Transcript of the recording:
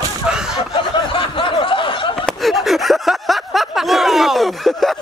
Wow!